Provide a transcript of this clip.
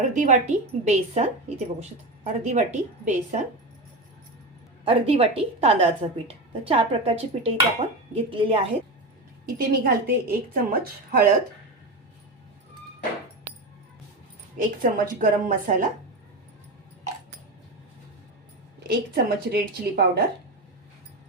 अर्धी वाटी बेसन, इथे बघू शकता अर्धी वाटी बेसन, अर्धी वाटी तांदळाचं पीठ. तर चार प्रकारचे पीठ इथे आपण घेतलेले आहेत. इथे मी घालते 1 चम्मच हळद, 1 चम्मच गरम मसाला, 1 चम्मच red chilli powder.